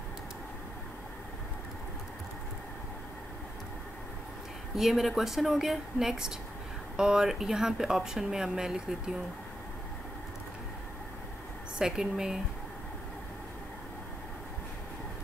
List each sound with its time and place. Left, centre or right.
4.7 s speech: centre
11.8 s speech: centre